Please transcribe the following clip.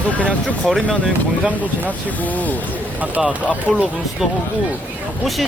그냥 쭉 걸으면은 광장도 지나치고 아까 그 아폴로 분수도 보고 꽃이.